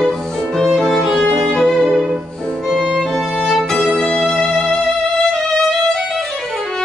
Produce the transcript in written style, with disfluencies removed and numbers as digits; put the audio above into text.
(no speech)